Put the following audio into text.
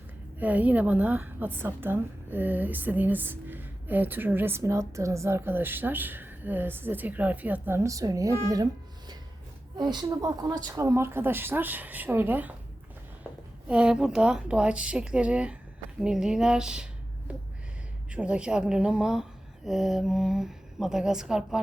Yine bana WhatsApp'tan istediğiniz türün resmini attığınızda arkadaşlar size tekrar fiyatlarını söyleyebilirim. Şimdi balkona çıkalım arkadaşlar. Şöyle. Burada doğa çiçekleri, milliler, şuradaki aglonema, Madagaskar.